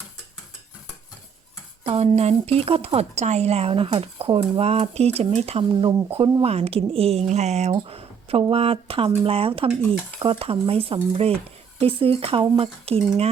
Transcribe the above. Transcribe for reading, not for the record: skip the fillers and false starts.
ตอนนั้นพี่ก็ถอดใจแล้วนะคะทุกคนว่าพี่จะไม่ทำนมข้นหวานกินเองแล้ว เพราะว่าทำแล้วทำอีกก็ทำไม่สำเร็จ ไปซื้อเขามากินง่าย